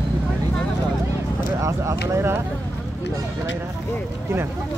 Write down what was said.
हाँसो लागिरह, किन?